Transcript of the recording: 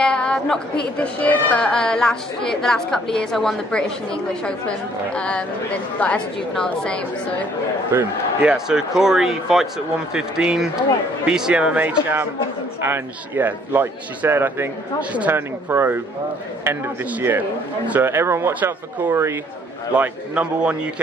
I've not competed this year, but the last couple of years I won the British and the English Open, then like, as a juvenile the same, so. Boom. Yeah, so Corey fights at 115, BCMMA champ, and yeah, like she said, I think she's turning pro end of this year. So everyone watch out for Corey, like number one UK.